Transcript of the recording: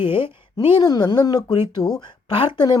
ನೀನು ನನ್ನನ್ನು ಕುರಿತು ಪ್ರಾರ್ಥನೆ.